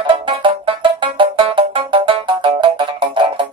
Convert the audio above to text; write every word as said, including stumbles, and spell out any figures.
(no speech)